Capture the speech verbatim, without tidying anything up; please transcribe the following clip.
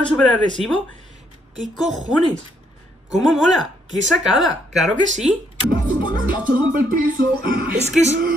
Súper agresivo. ¿Qué cojones? ¿Cómo mola? ¡Qué sacada! ¡Claro que sí! Es que es...